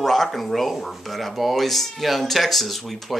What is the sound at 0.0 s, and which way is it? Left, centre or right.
Speech, centre.